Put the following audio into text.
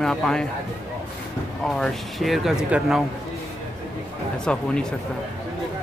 आप आएँ और शेर का जिक्र ना हो, ऐसा हो नहीं सकता।